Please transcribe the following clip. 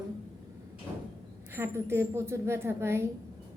হাঁটুতে প্রচুর ব্যথা পাই।